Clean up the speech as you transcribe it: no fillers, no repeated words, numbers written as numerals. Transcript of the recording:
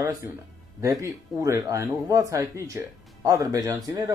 Շարասյունը։ Դեպի ուր էր այն ուղղված, հայտնի չէ։ Ադրբեջանցիները։